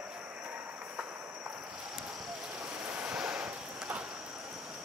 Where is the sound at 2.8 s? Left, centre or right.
Right.